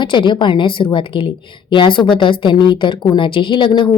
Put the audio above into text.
ब्रह्मचर्य पाळण्यास सुरुवात केली. यासोबतच त्यांनी इतर कोणाचेही लग्न होऊ